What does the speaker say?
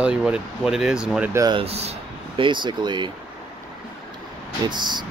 Tell you what it is and what it does. Basically, it's